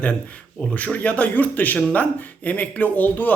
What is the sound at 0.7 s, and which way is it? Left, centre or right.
Speech, left.